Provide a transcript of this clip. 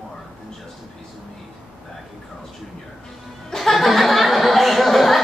More than just a piece of meat. Back at Carl's Jr.